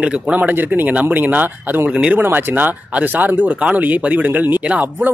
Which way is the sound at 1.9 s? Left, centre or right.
Centre.